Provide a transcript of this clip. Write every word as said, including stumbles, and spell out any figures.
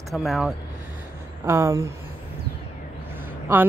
Come out. Um,